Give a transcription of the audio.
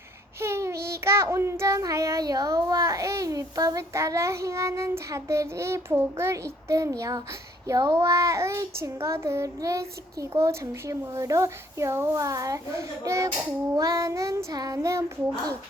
행위가 온전하여 여호와의 율법을 따라 행하는 자들이 복을 입으며 여호와의 증거들을 지키고 전심으로 여호와를 구하는 자는 복이.